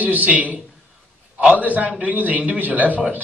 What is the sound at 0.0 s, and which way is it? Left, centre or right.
A man's voice, right.